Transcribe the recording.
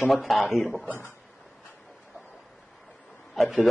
شما تغییر بکنه. ابتدا.